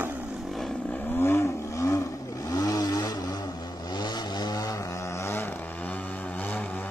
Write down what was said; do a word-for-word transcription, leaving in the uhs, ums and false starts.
(no speech)